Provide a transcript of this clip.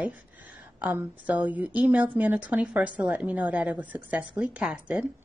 So you emailed me on the 21st to let me know that it was successfully casted.